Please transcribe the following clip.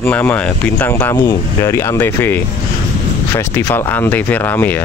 Nama ya, bintang tamu dari Antv, Festival Antv rame ya.